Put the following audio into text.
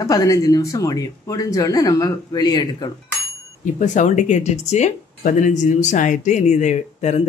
15 நிமிஷம் முடியும். முடிஞ்சோடனே நம்ம வெளியே எடுக்கணும். இப்போ சவுண்டு கேட்டுடுச்சு. 15 நிமிஷம் ஆயிட்டு. இனி இதை திறந்து.